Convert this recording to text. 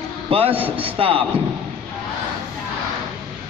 Bus stop.